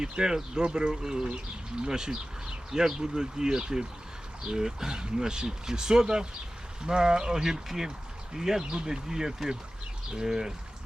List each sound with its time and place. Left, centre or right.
0.0 s speech: right